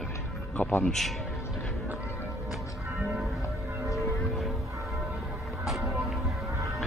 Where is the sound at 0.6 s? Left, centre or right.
Left.